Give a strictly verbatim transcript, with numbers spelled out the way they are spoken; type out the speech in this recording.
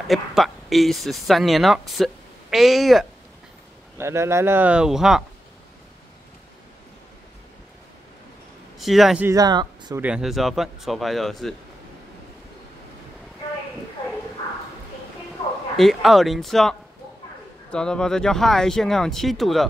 一百一十三年哦，十一月，来了来了，五号，西站西站哦，十五点四十二分，所拍的是一二零七哦，早早报这叫海线港七度的。